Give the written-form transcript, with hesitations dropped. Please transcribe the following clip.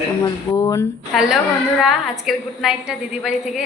আমার বোন। হ্যালো বন্ধুরা, আজকের গুড নাইটটা দিদি বাড়ি থেকে।